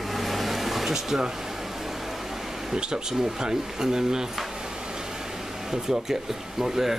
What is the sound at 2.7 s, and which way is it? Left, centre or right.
Speech, centre.